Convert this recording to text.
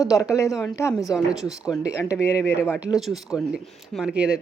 దొరకలేదు అంటే అమెజాన్లో చూసుకోండి, అంటే వేరే వేరే వాటిల్లో చూసుకోండి మనకి ఏదైతే.